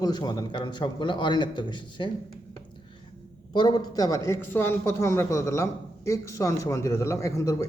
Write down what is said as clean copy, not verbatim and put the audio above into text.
সমাধান, কারণ সবগুলো অঋণাত্মক এসেছে। পরবর্তীতে আবার এক্স ওয়ান প্রথম আমরা কত ধরলাম? এক্স ওয়ান সমান 0 ধরলাম। এখন ধরবো।